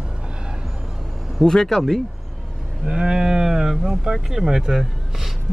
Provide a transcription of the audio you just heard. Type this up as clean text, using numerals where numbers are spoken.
Hoe ver kan die? Wel een paar kilometer.